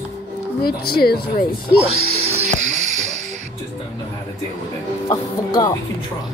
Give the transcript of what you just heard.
Which is right here. Just don't know how to deal with it. I forgot. We can try.